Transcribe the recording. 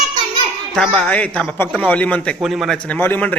कन्नड. थांबा, ए थांबा, फक्त माऊली म्हणते, कोणी म्हणायचं नाही. माऊली म्हण रे.